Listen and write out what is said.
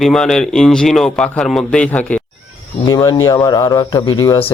বিমানের ইঞ্জিনও পাখার মধ্যেই থাকে। বিমান নিয়ে আমার আরও একটা ভিডিও আছে।